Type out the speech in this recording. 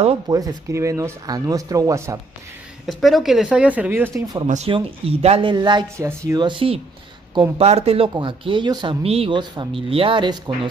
Pues escríbenos a nuestro WhatsApp. Espero que les haya servido esta información y dale like si ha sido así. Compártelo con aquellos amigos, familiares, conocidos.